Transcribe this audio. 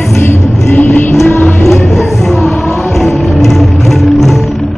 Siddhivinayak.